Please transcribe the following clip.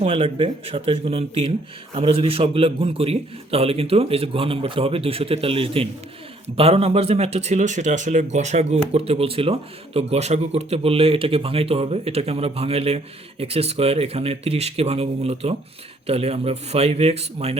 সময় লাগবে 27 গুণন 3। আমরা যদি সবগুলো গুণ করি তাহলে কিন্তু এই যে ঘ নাম্বারটা হবে 243 দিন। 12 নাম্বার যে ম্যাথটা ছিল সেটা আসলে গসাগু করতে বলছিল। তো গসাগু করতে বললে এটাকে ভাঙাইতে হবে। এটাকে আমরা ভাঙাইলে এক্স স্কোয়ার, এখানে 30কে ভাঙাবো মূলত, তাহলে আমরা 5x minus।